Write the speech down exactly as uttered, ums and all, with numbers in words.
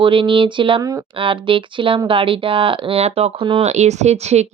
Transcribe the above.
করে নিয়েছিলাম আর দেখছিলাম গাড়িটা তখনও এসেছে।